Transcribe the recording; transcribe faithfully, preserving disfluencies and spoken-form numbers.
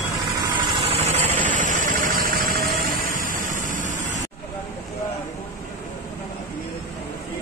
(no speech)